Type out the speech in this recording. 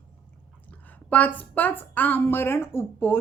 पाच पाच आमरण.